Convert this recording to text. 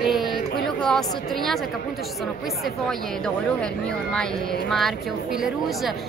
E quello che ho sottolineato è che appunto ci sono queste foglie d'oro, che è il mio ormai marchio Fil Rouge.